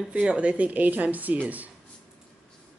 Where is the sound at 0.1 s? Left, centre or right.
Centre.